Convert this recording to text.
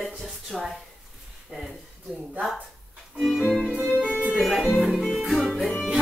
Let's just try and doing that to the right and coupe.